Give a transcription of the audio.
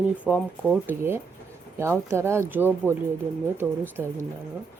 Uniform ಕೋಟ್ಗೆ ಯಾವ ಥರ ಜೋಬ್ ಹೊಲಿಯೋದನ್ನು ತೋರಿಸ್ತಾ ಇದ್ದೀನಿ ನಾನು.